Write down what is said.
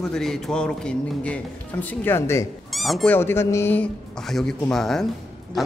친구들이 조화롭게 있는 게 참 신기한데, 앙꼬야 어디 갔니? 아, 여기 있구만.